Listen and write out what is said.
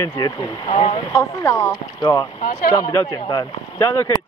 截图。哦，是哦。对吧？这样比较简单，这样就可以。